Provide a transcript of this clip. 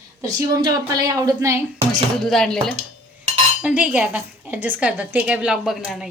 तर शिवमच्या बाप्पालाही आवडत नाही म्हशीचं दूध आणलेलं, पण ठीक आहे, आता ॲडजस्ट करतात ते, काही ब्लॉग बघणार नाही.